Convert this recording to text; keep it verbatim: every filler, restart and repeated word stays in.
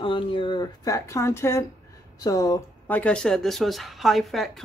On your fat content. So like I said, this was high fat.